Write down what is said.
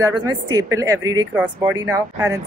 That was my staple everyday crossbody now, and it's